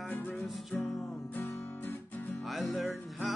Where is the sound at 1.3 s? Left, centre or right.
Left.